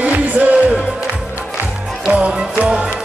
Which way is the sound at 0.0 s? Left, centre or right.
Right.